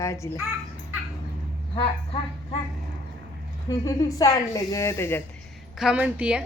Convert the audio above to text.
आजीला. हा, खा खा. सांडलं ग त्याच्यात. खा म्हणतीय.